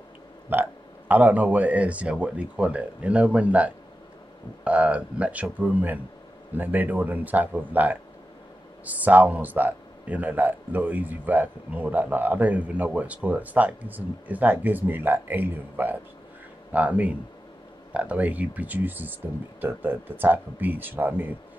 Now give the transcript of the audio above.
Like, I don't know what it is, yeah, what they call it. You know when like Metro Boomin and they made all them type of like sounds, like, you know, like Lil Uzi Vert and all that. Like, I don't even know what it's called. It's like gives me like alien vibes. You know what I mean? Like the way he produces the type of beats, you know what I mean?